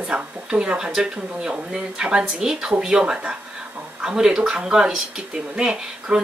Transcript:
복통이나 관절통 등이 없는 자반증이 더 위험하다. 아무래도 간과하기 쉽기 때문에 그런.